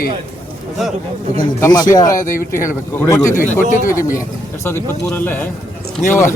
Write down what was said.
ತಮ್ಮ ಅಭಿಪ್ರಾಯ ದಯವಿಟ್ಟು ಹೇಳಬೇಕು. ಕೊಟ್ಟಿದ್ವಿ ನಿಮಗೆ. 2023ರಲ್ಲೇ. ನೀವು.